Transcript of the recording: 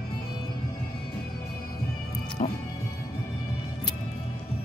Oh.